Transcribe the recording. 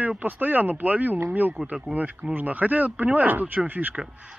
Ее постоянно плавил, но мелкую такую нафиг нужна. Хотя, понимаешь, тут в чем фишка.